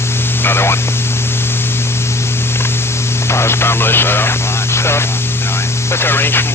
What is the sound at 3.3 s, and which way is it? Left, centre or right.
Speech, left.